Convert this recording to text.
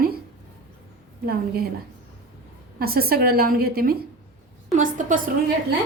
लावून घ्यायला असं सगळं लावून घेते मी. मस्त पसरून घेतलंय.